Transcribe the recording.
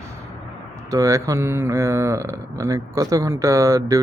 তো এখন মানে কত ঘন্টা?